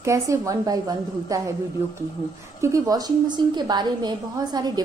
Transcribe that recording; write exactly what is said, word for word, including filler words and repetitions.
कैसे one by one धुलता है video की हूँ, क्योंकि वॉशिंग मशीन के बारे में बहुत सारे।